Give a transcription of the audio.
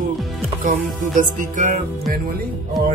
Come to the speaker manually, or